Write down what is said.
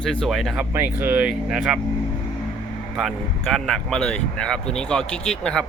สวยๆนะครับไม่เคยนะครับ ผ่านการหนักมาเลยนะครับ ตัวนี้ก็กิ๊กๆนะครับ